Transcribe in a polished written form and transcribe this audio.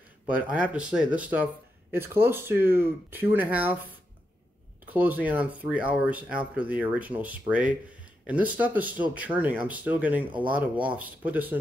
But I have to say, this stuff, it's close to 2.5, closing in on 3 hours after the original spray. And this stuff is still churning. I'm still getting a lot of wafts. To put this